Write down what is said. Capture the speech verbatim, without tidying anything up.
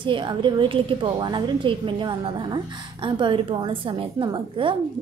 അവർ വീട്ടിലേക്ക് പോവുകയാണ്. അവരും ട്രീറ്റ്മെൻറ്റിന് വന്നതാണ്. അപ്പോൾ അവർ പോകുന്ന സമയത്ത് നമുക്ക്.